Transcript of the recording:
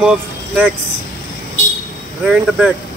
Of tax rent back.